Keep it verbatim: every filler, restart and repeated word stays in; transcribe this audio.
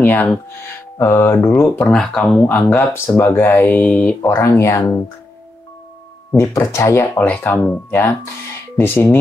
Yang uh, dulu pernah kamu anggap sebagai orang yang dipercaya oleh kamu ya. Di sini.